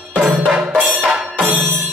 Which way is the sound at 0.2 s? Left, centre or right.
Centre.